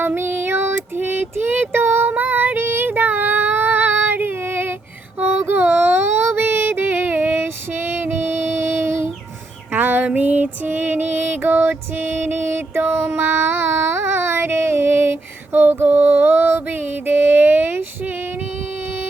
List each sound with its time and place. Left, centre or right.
0.0 s child singing: right
5.2 s music: right
5.5 s a sound: right
9.7 s female singing: right
10.2 s music: right